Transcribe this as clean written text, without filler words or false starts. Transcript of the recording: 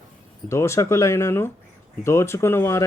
దోషకులైనను దోచుకుని.